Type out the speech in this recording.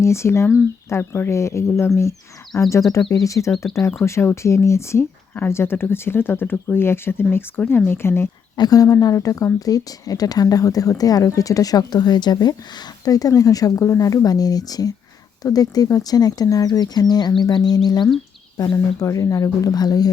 নিয়েছিলাম। তারপরে এগুলো আমি যতটা পেরেছি ততটা খোসা উঠিয়ে নিয়েছি, আর যতটুকু ছিল ততটুকুই একসাথে মিক্স করে আমি এখানে এখন আমার নাড়ুটা কমপ্লিট। এটা ঠান্ডা হতে হতে আরও কিছুটা শক্ত হয়ে যাবে। তো এই তো আমি এখন সবগুলো নাড়ু বানিয়ে নিচ্ছি। তো দেখতেই পাচ্ছেন একটা নাড়ু এখানে আমি বানিয়ে নিলাম। বানানোর পরে নাড়ুগুলো ভালোই।